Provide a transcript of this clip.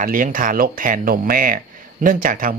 เลี้ยงทารกแทนนมแม่ เนื่องจากทาง